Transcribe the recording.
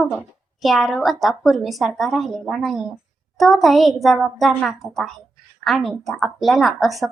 हवं की आरव आता पूर्वीसारखा राहिलेला नाहीये. तो आता एक जबाबदार नात्यात आहे आणि आपल्याला असं.